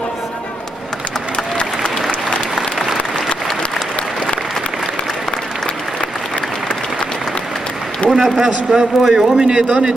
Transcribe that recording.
Buona Pasqua a voi, uomini e donne.